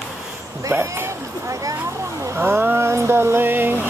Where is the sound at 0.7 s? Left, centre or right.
Right.